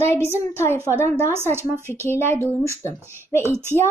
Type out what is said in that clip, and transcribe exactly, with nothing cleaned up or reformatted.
Bizim tayfadan daha saçma fikirler duymuştum ve ihtiyar.